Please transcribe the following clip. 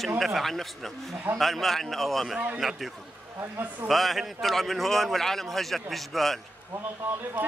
ندافع عن نفسنا، قال ما عندنا أوامر نعطيكم. فهن طلعوا من هون والعالم هجت بالجبال.